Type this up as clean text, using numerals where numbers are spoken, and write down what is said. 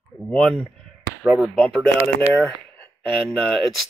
One rubber bumper down in there, and it's